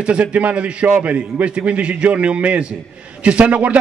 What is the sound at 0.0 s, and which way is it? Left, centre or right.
A man's voice, right.